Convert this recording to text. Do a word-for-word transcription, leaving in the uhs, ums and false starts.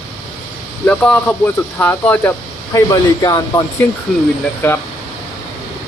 แล้วก็ขบวนสุดท้ายก็จะให้บริการตอนเที่ยงคืนนะครับ